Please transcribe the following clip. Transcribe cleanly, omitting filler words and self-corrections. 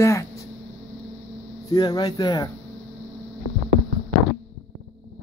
That. See that right there?